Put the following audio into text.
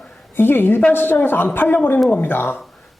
이게 일반 시장에서 안 팔려버리는 겁니다.